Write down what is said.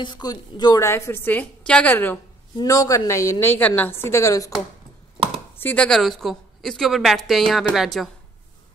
इसको जोड़ा है फिर से। क्या कर रहे हो? नो करना, ये नहीं करना। सीधा करो इसको, सीधा करो इसको। इसके ऊपर बैठते हैं, यहाँ पे बैठ जाओ।